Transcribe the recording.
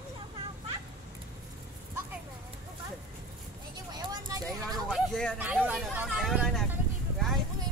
Bắt em nè, bắt. Chạy ra luôn hoạch dê nè, vô đây nè con, chạy vô đây nè. Gái.